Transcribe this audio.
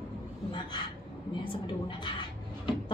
มาค่ะเนี่ยจะมาดูนะคะ